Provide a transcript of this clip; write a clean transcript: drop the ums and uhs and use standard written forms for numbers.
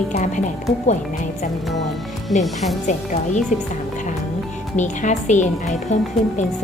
การแผนกผู้ป่วยในจำนวน 1,723 ครั้ง มีค่า CMI เพิ่มขึ้นเป็น